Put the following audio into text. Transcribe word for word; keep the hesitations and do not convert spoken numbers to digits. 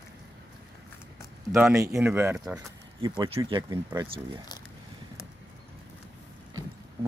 Даний інвертор і почути, як він працює.